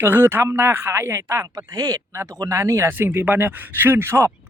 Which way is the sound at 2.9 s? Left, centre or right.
Right.